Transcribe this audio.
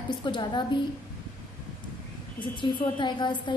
इसको ज़्यादा भी, जैसे 3/4 आएगा इसका।